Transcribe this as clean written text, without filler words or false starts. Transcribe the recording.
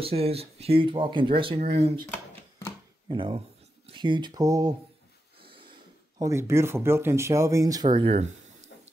Huge walk-in dressing rooms, you know, huge pool, all these beautiful built-in shelvings for your